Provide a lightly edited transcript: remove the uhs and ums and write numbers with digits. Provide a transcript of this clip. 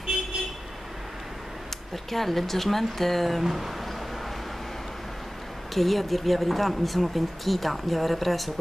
Perché è leggermente, che io a dirvi la verità mi sono pentita di avere preso.